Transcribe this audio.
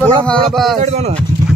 हाँ बस।